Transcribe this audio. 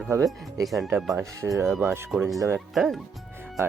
হবে। এখানটা বাঁশ বাঁশ করে নিলাম একটা। আর।